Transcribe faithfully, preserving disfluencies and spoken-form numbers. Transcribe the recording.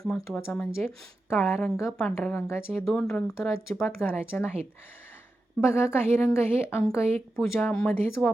महत्त्वाचा म्हणजे काळा रंग, पांढऱ्या रंगाचे हे दोन रंग तर अजिबात घालायचे नाहीत. बघा, काही रंग हे अंक एक पूजामध्येच वापर.